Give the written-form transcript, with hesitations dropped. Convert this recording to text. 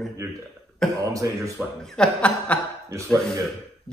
All I'm saying is you're sweating. You're sweating good.